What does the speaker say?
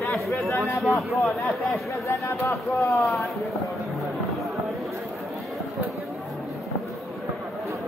آتش بزنه باکن، آتش بزنه باکن.